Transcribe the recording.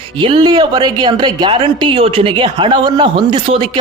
ಎಲ್ಲಿಯವರೆಗೆ ಅಂದ್ರೆ ಗ್ಯಾರಂಟಿ ಯೋಜನೆಗೆ ಹಣವನ್ನ ಹೊಂದಿಸೋದಕ್ಕೆ.